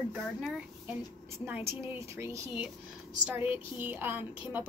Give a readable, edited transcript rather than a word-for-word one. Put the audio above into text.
Gardner in 1983, he came up